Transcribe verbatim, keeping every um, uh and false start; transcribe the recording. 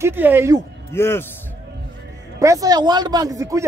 Kiti ya A U. Yes. Pesa ya World Bank zikuja.